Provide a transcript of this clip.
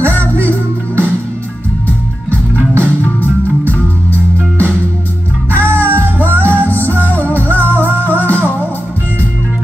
Left me. I was so lost.